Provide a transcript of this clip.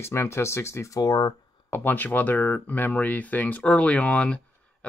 Memtest 64, a bunch of other memory things early on.